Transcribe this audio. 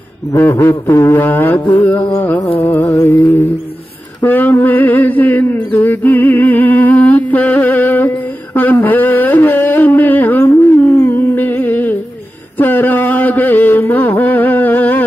बहुत याद आए हमें जिंदगी के अंधेरे में हमने चरागे मोहब्बत।